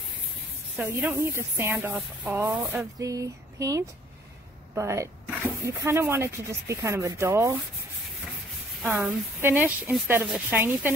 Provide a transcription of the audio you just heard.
So you don't need to sand off all of the paint, but you kind of want it to just be kind of a dull finish instead of a shiny finish.